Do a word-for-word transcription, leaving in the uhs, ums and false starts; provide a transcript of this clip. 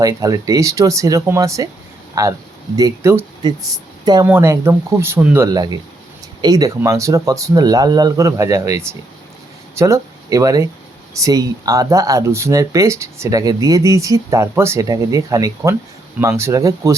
হয় তাহলে টেস্টও সেরকম আসে আর দেখতেও তেমন একদম খুব সুন্দর লাগে। এই দেখো মাংসটা কত সুন্দর লাল লাল করে ভাজা হয়েছে। চলো এবারে সেই আদা আর রসুনের পেস্ট সেটাকে দিয়ে দিয়েছি, তারপর সেটাকে দিয়ে খানিকক্ষণ মাংসটাকে।